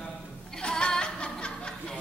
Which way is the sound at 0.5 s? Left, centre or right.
Centre.